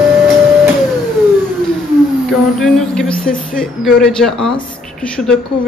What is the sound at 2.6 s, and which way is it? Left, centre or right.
Speech, centre.